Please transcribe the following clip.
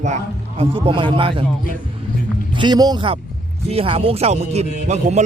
ว่าเอาคือบ่มาเห็นมาสั่น4 โมงครับ4-5 โมงเช้าเมื่อกี้บางผมมา